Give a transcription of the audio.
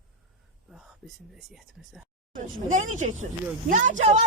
Bax bizim vəziyyətimizə. Nə edəcəksiniz? Nə cavab?